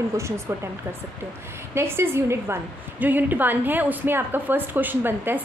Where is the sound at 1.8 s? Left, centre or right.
Right.